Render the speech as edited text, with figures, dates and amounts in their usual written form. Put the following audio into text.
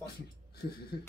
Fuck you.